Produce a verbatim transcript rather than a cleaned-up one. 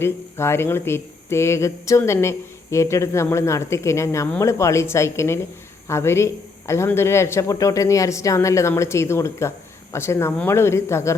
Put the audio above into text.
കാര്യങ്ങൾ തികച്ചും തന്നെ ഏറ്റെടുത്ത് നമ്മൾ നടത്തിക്കഴിഞ്ഞാൽ നമ്മൾ പാളീസായിക്കഴിഞ്ഞാൽ അവർ അൽഹംദുലില്ലാ രക്ഷപ്പെട്ടോട്ടെ എന്ന് വിചാരിച്ചിട്ടാണല്ലോ നമ്മൾ ചെയ്തു കൊടുക്കുക. പക്ഷേ നമ്മളൊരു തകർ.